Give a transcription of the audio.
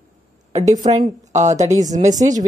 different that is message.